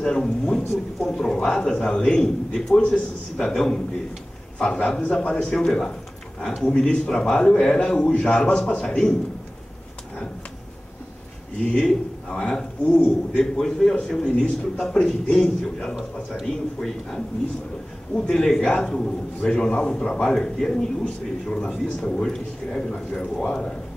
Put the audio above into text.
Eram muito controladas além. Depois esse cidadão de fardado desapareceu de lá. Né? O ministro do Trabalho era o Jarbas Passarinho. Né? E não é, depois veio a ser o ministro da Previdência, o Jarbas Passarinho foi, né, ministro. O delegado regional do Trabalho aqui era um ilustre jornalista, hoje escreve na Zero Hora.